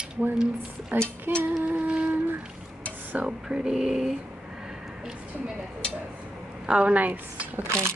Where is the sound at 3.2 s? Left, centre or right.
Centre.